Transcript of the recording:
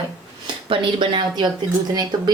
પનીર બનાવતી વખતે દૂધને તો.